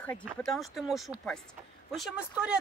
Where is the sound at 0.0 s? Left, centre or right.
Centre.